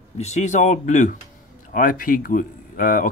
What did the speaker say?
You see it's all blue. IP.